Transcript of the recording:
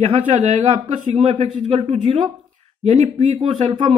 यहां से आ जाएगा आपका sigma F x equal to 0, यानी P cos alpha।